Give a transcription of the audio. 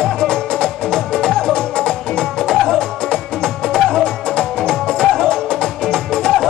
(no speech)